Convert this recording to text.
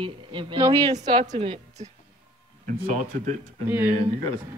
No, he insulted it. Insulted it, and then you gotta.